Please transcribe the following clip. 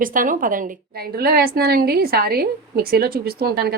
చూపిస్తాను పదండి. గ్రైండర్లో వేస్తున్నానండి, సారీ మిక్సీలో చూపిస్తూ ఉంటాను కదా.